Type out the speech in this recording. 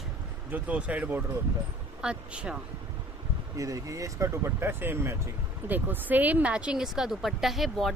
जो दो side border होता है। अच्छा, ये देखिए, ये इसका दुपट्टा है, सेम मैचिंग। देखो सेम मैचिंग इसका दुपट्टा है। बॉर्डर।